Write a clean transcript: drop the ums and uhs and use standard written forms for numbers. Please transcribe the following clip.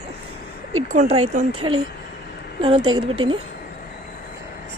ಇಟ್ಕೊಂಡ್ರಾಯ್ತು ಅಂಥೇಳಿ ನಾನು ತೆಗೆದುಬಿಟ್ಟಿನಿ.